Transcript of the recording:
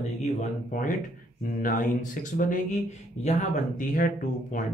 बनेगी 1.96 बनेगी, यहाँ बनती है 2.